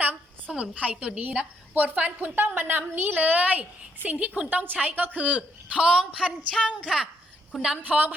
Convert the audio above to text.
ำสมุนไพรตัวนี้นะปวดฟันคุณต้องมานำนี่เลย สิ่งที่คุณต้องใช้ก็คือ ทองพันชั่งค่ะ คุณนำทอง